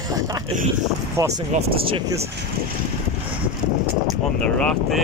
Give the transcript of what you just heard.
Passing Loftus Checkers on the right there.